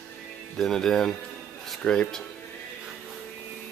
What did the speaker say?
Dented in, scraped.